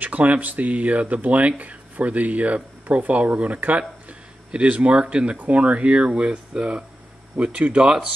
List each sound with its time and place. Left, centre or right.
0.2 s speech: right